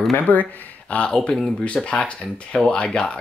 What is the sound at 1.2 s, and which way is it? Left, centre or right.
Speech, centre.